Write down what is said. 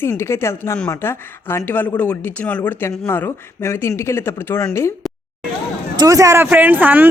ఇంటికైతే వెళ్తున్నాను అనమాట. ఆంటీ వాళ్ళు కూడా వడ్డించిన వాళ్ళు కూడా తింటున్నారు. మేమైతే ఇంటికి వెళ్ళేటప్పుడు చూడండి. చూసారా ఫ్రెండ్స్?